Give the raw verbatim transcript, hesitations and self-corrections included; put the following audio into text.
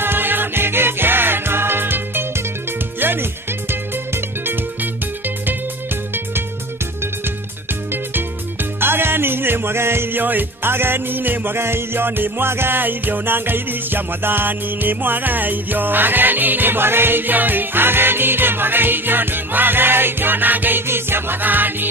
Ũyũ nĩ gĩkeno. Yeni. Ageni nĩ mwageithio ĩ, ageni nĩ mwageithio, nĩ mwageithio na ngeithi cia mwathani nĩ mwageithio. Ageni nĩ mwageithio, ageni nĩ mwageithio, nĩ mwageithio na ngeithi cia mwathani.